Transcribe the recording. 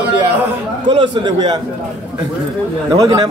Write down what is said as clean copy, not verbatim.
Kolos ndekwa ya. Nakwa gị na.